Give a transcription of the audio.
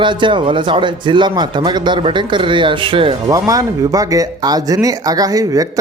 રાજ્ય વલસાડ જિલ્લામાં ધમાકેદાર બેટિંગ કરી રહ્યા છે. હવામાન વિભાગે આજની આગાહી વ્યક્ત.